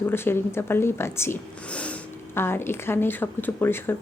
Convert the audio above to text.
সেরে নিতে পারলেই বাঁচি। আর এখানে সব কিছু পরিষ্কার।